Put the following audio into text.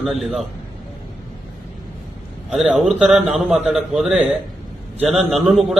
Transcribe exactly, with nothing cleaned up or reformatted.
ನನ್ನಲ್ಲಿದಾವ. ಆದ್ರೆ ಅವ್ರ ತರ ನಾನು ಮಾತಾಡಕ್ ಹೋದ್ರೆ ಜನ ನನ್ನನ್ನು ಕೂಡ.